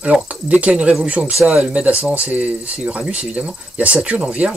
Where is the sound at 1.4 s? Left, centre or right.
Centre.